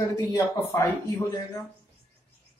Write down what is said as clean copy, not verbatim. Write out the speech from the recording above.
करें तो ये आपका 5e हो जाएगा।